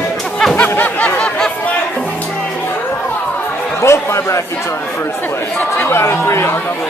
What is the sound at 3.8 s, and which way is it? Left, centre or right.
Speech, left.